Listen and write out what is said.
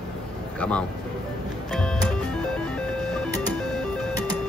Come on.